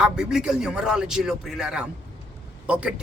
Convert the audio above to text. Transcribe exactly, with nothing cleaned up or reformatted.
ఆ బిబ్లికల్ న్యూమరాలజీలో ప్రియులారా, ఒకటి.